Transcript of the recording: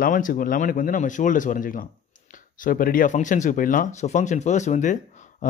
11க்கு வந்து நம்ம shoulders வரைஞ்சிக்கலாம். So இப்போ ரெடியாக ஃபங்க்ஷன்ஸுக்கு போயிடலாம். So function first வந்து